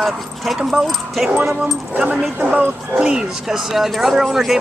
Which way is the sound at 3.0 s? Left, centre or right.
Centre.